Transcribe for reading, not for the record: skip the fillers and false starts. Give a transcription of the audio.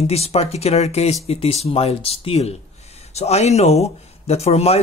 In this particular case, it is mild steel. So I know that for mild